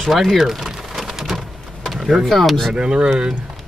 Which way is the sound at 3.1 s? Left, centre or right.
Right.